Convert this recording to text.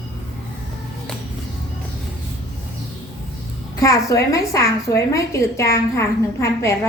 ค่ะสวยไม่ส่างสวยไม่จืดจางค่ะ1,800